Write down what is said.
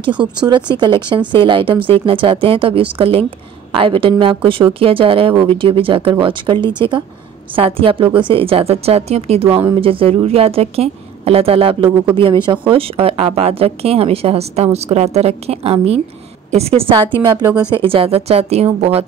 की खूबसूरत सी collection cell items देखना चाहते हैं तो अभी उसका लिंक आई बटन में आपको शो किया जा रहा है, वो वीडियो भी जाकर वॉच कर लीजिएगा। साथ ही आप लोगों से इजाज़त चाहती हूँ, अपनी दुआओं में मुझे ज़रूर याद रखें। अल्लाह ताला आप लोगों को भी हमेशा खुश और आबाद रखें, हमेशा हंसता मुस्कुराता रखें, आमीन। इसके साथ ही मैं आप लोगों से इजाज़त चाहती हूँ। बहुत।